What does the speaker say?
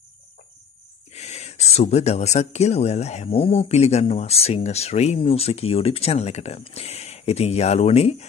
සුබ දවසක් කියලා ඔයාලා හැමෝම පිළිගන්නවා සිංහ ශ්‍රී music YouTube channel එකට. ඉතින් යාළුවනේ,